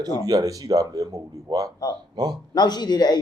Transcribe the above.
ချုပ်ကြီးရတယ်ရှိတာမလဲမဟုတ်ဘူးလေကွာနော် နောက်ရှိသေးတယ်အဲ့။